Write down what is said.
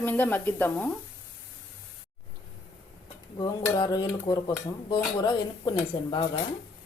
మీద మగ్గిద్దాము. గోంగూర రొయ్యల కూర కోసం గోంగూర ఎనుక్కునేసాను బాగా.